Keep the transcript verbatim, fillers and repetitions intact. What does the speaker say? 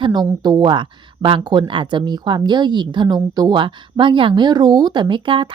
ทะนงตัว บางคนอาจจะมีความเย่อหยิ่งทะนงตัว บางอย่างไม่รู้แต่ไม่กล้า